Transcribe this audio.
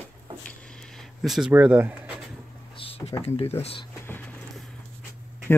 This is where the, let's see if I can do this. Yeah,